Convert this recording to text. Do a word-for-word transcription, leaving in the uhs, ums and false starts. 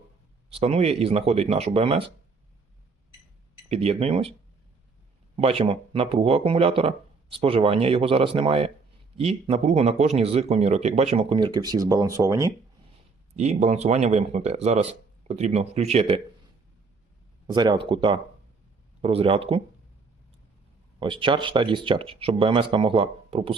Сканує і знаходить нашу B M S. Під'єднуємось. Бачимо напругу акумулятора, споживання, його зараз немає. І напругу на кожній з комірок. Як бачимо, комірки всі збалансовані і балансування вимкнуте. Зараз потрібно включити зарядку та розрядку. Ось Charge та Discharge, щоб B M S могла пропускати.